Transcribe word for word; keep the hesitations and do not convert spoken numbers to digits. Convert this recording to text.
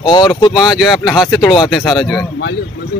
और ख़ुद वहाँ जो है अपने हाथ से तोड़वाते हैं सारा जो है।